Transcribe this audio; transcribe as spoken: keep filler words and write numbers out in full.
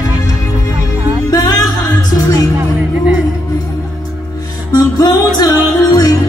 My heart's weak, my bones are weak.